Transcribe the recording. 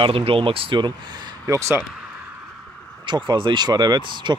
Yardımcı olmak istiyorum. Yoksa çok fazla iş var, evet. Çok.